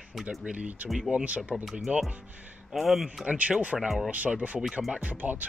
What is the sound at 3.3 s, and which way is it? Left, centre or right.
Speech, right.